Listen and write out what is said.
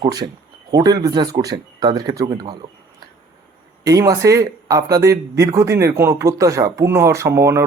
করছেন, hotel business করছেন, তাদের ক্ষেত্রেও কিন্তু ভালো। এই মাসে আপনাদের দীর্ঘদিনের কোনো প্রত্যাশা পূর্ণ হওয়ার সম্ভাবনা।